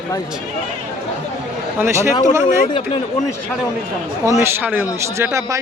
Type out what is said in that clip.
মানে সে তুলনায় আপনার 19, 19.5 দাম। 19, 19.5, যেটা।